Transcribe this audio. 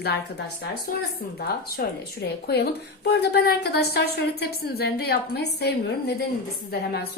Arkadaşlar sonrasında şöyle şuraya koyalım. Bu arada ben arkadaşlar şöyle tepsinin üzerinde yapmayı sevmiyorum. Nedenini de size hemen